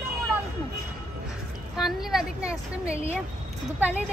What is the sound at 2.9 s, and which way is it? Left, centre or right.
Speech, right.